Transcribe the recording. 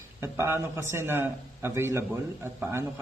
At paano kasi na available at paano